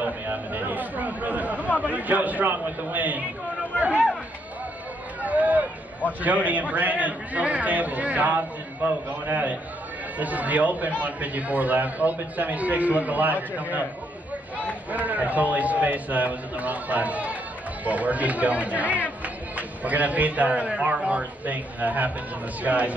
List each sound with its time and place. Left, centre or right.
0.0 s speech: right
5.2 s speech: right
14.9 s speech: right